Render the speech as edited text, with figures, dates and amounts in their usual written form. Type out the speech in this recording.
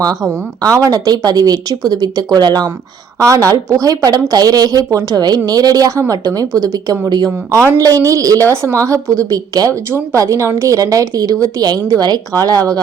ஆவணத்தை பதிவேற்றி புதுப்பித்துக் கொள்ளலாம். ஆனால் புகைப்படம், கைரேகை போன்றவை நேரடியாக மட்டுமே புதுப்பிக்க முடியும். ஆன்லைனில் இலவசமாக புதுப்பிக்க ஜூன் 14, 2025 வரை கால அவகாசம்.